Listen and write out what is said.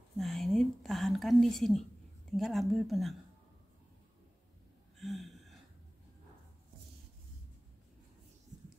Nah, ini tahankan di sini, tinggal ambil benang. Nah.